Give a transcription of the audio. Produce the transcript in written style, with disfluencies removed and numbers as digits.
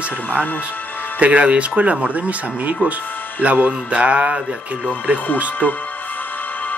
Hermanos, te agradezco el amor de mis amigos, la bondad de aquel hombre justo.